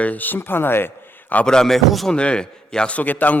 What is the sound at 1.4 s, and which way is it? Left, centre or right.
Speech, centre.